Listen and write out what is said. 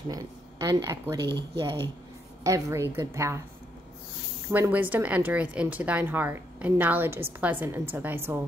And equity, yea, every good path. When wisdom entereth into thine heart, and knowledge is pleasant unto thy soul.